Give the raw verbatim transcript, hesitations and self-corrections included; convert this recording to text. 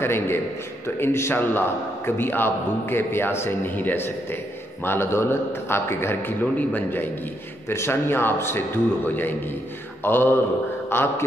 करेंगे तो इंशाअल्लाह कभी आप भूखे प्यासे नहीं रह सकते। माल दौलत आपके घर की लोंडी बन जाएगी, परेशानियां आपसे दूर हो जाएंगी और आपके।